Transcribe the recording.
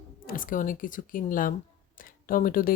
আজকে অনেক কিছু কিনলাম। টমেটো।